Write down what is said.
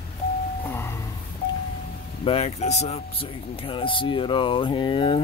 Back this up so you can kind of see it all here.